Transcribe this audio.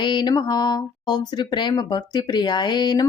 નમઃ. ઓમ શ્રી પ્રેમ ભક્તિ પ્રિયાય નમઃ.